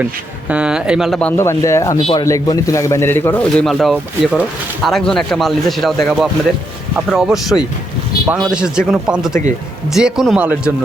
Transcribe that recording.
এই মালটা বান্ধে আমি পরে লিখবো নি, তুমি আগে বান্ধে রেডি করো, ওই যে মালটাও ইয়ে করো। আর একজন একটা মাল নিচে, সেটাও দেখাবো আপনাদের। আপনারা অবশ্যই বাংলাদেশের যে কোনো প্রান্ত থেকে যে কোনো মালের জন্য।